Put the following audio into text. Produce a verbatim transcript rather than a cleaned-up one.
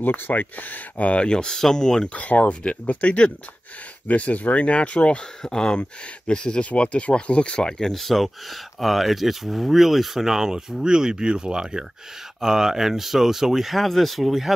Looks like, uh, you know, someone carved it, but they didn't. This is very natural. Um, this is just what this rock looks like. And so, uh, it, it's really phenomenal. It's really beautiful out here. Uh, and so, so we have this, we have